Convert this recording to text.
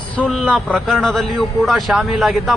ರಸೂಲ್ನ ಪ್ರಕರಣದಲ್ಲಿಯೂ ಕೂಡ ಶಾಮೀಲಾಗಿದ್ದ.